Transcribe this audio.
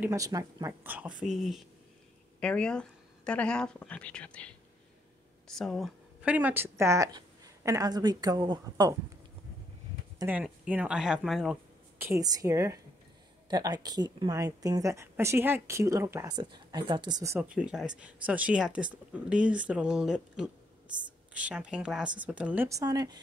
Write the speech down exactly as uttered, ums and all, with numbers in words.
Much my, my coffee area that I have. Oh, my picture up there. So pretty much that. And as we go, oh, and then, you know, I have my little case here that I keep my things at. But she had cute little glasses. I thought this was so cute, guys. So she had this these little lip champagne glasses with the lips on it.